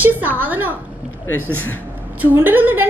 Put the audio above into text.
സാധനം ചൂണ്ടലൊന്നും.